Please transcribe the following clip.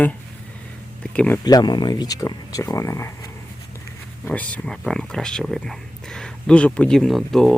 Такими плямами, вічками червоними. Ось, напевно, краще видно. Дуже подібно до